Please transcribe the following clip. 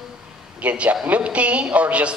Get Jap milk tea or just